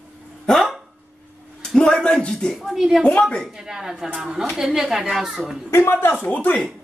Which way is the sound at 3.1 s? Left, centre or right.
Centre.